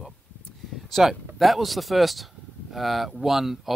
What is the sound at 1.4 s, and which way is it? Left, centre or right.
Speech, centre.